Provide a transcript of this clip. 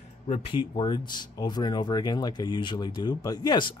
repeat words over and over again like I usually do. But yes,